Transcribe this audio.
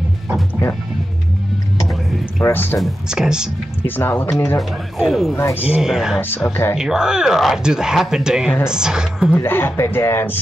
Yep. Arrested. This guy's... He's not looking either. Oh, nice. Yeah. Very nice. Okay. Yeah, I do the happy dance. Do the happy dance.